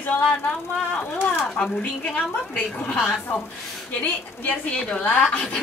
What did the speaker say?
Zola nama ulah Pak Budi kayak ngambek deh kumaha sok. Jadi jersey Zola akan.